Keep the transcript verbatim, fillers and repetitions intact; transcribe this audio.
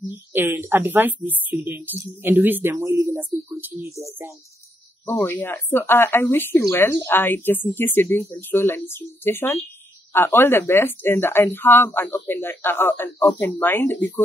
and advise these students and wish them well even as they continue their journey? Oh yeah. So uh, I wish you well. Uh, just in case you're doing control and instrumentation, uh, all the best, and and have an open uh, uh, an open mind because.